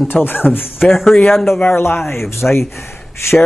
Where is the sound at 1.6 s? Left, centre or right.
Left.